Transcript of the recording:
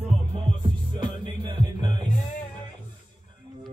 From Marcy, son, ain't nothing nice.